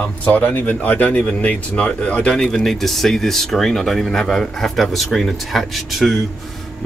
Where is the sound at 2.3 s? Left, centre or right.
Centre.